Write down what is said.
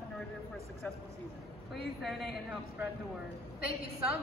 Fundraiser for a successful season. Please donate and help spread the word. Thank you so